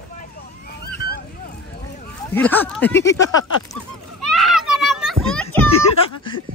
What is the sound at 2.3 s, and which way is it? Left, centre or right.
Speech, centre.